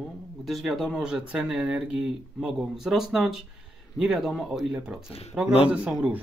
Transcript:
Gdyż wiadomo, że ceny energii mogą wzrosnąć, nie wiadomo o ile procent. Prognozy są różne.